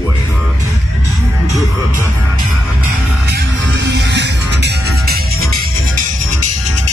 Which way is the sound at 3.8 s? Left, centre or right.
Right.